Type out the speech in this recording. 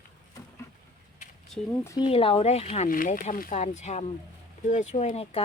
ชิ้นที่เราได้หั่นได้ทำการชำเพื่อช่วยในการ